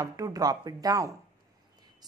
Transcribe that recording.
To drop it down.